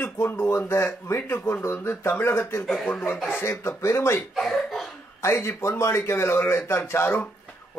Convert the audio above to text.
கொண்டு வந்து தமிழகத்திற்கு கொண்டு வந்து சேர்த்த பெருமை ஐஜி பொன்மாணிக்கவேல் அவர்களைத்தான் சாரும்.